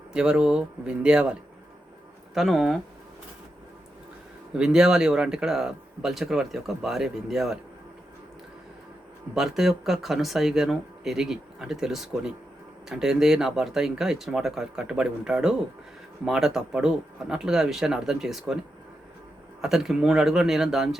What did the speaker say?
ఎవరు? వింధ్యావళి. తను వింధ్యావళి ఎవరంటే ఇక్కడ బలిచక్రవర్తి యొక్క భార్య వింధ్యావళి. భర్త యొక్క కనుసైగను ఎరిగి, అంటే తెలుసుకొని, అంటే ఏంది, నా భర్త ఇంకా ఇచ్చిన మాట కట్టుబడి ఉంటాడు, మాట తప్పడు అన్నట్లుగా ఆ విషయాన్ని అర్థం చేసుకొని అతనికి 3 అడుగుల నేలను దానం.